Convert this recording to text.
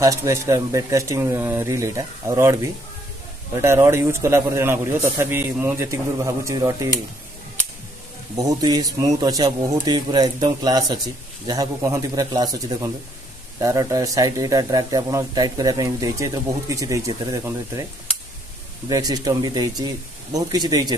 First bait casting reel ଏଇଟା, ଆଉ rod ବି। ଏଇଟା ରଡ୍ ୟୁଜ୍ କଲା ପରେ ଜଣାପଡ଼ିବ। ତଥାପି ମୁଁ ଯେତିକି ଦୂର ଭାବୁଛି, ରଡ୍ଟି ବହୁତ ହି ସ୍ମୁଥ୍ ଅଛି ଆଉ ବହୁତ ହି ପୁରା ଏକଦମ କ୍ଲାସ୍ ଅଛି, ଯାହାକୁ କହନ୍ତି ପୁରା କ୍ଲାସ୍ ଅଛି। ଦେଖନ୍ତୁ ତାର ସାଇଡ୍, ଏଇଟା ଡ୍ରାଗ୍ଟି ଆପଣ ଟାଇଟ୍ କରିବା ପାଇଁ ବି ଦେଇଛି। ଏଥିରେ ବହୁତ କିଛି ଦେଇଛି। ଏଥିରେ ଦେଖନ୍ତୁ, ଏଥିରେ ବ୍ରେକ୍ ସିଷ୍ଟମ୍ ବି ଦେଇଛି, ବହୁତ କିଛି ଦେଇଛି।